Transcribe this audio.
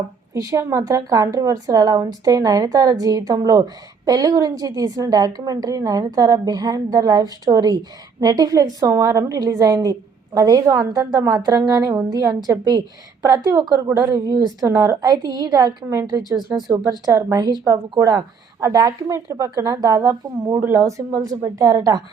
విషయం మాత్రం కాంట్రవర్సీ అలా ఉంచితే, నయనతార జీవితంలో పెళ్లి గురించి తీసిన documentary Nayanthara behind the life story Netflix సోమవారం రిలీజ్ అయింది. అదేదో అంతంత మాత్రంగానే ఉంది అని చెప్పి ప్రతి ఒక్కరు కూడా రివ్యూ ఇస్తున్నారు. అయితే ఈ డాక్యుమెంటరీ చూసిన సూపర్ స్టార్ మహేష్ బాబు కూడా ఆ డాక్యుమెంటరీ పక్కన దాదాపు 3 లవ్ సింబల్స్ పెట్టారట.